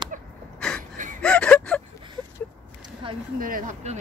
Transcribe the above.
당신들의 답변에.